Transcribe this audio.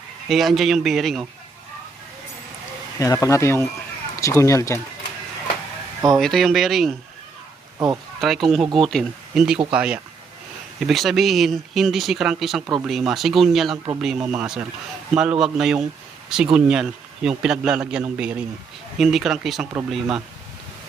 Eh, andyan yung bearing, oh. Yan, lapag natin yung sigunyal dyan. Oh, ito yung bearing. Oh, try kong hugutin. Hindi ko kaya. Ibig sabihin, hindi si crankcase ang problema. Sigunyal ang problema, mga sir. Maluwag na yung sigunyal, yung pinaglalagyan ng bearing. Hindi crankcase ang problema.